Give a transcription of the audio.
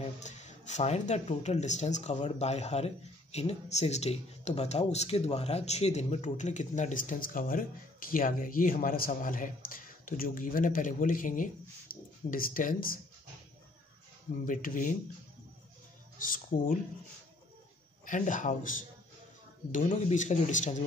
Find the total distance covered by her in 6 day. तो बताओ उसके द्वारा 6 दिन में टोटल कितना डिस्टेंस कवर किया गया, ये हमारा सवाल है। तो जो गिवन है पहले वो लिखेंगे, distance between school and house, दोनों के बीच का जो डिस्टेंस है।